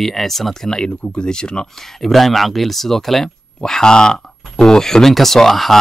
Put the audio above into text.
Sanadkan aynu ku guda jirno. Ibraahim Caqiil sidoo kale waxa uu xubin ka soo ahaa.